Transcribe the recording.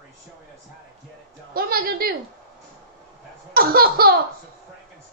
What am I gonna do? Oh!